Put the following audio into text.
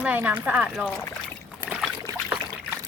ในน้ำสะอาดรอ